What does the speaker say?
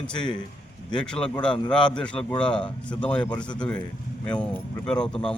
నుంచి దీక్షలకు కూడా, నిరాహార దీక్షలకు కూడా సిద్ధమయ్యే పరిస్థితి మేము ప్రిపేర్ అవుతున్నాము.